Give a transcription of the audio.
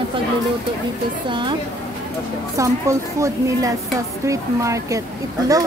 Pagluluto dito sa sample food nila sa street market. Itlog.